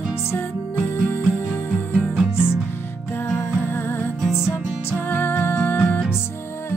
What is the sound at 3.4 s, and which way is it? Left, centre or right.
Music, left.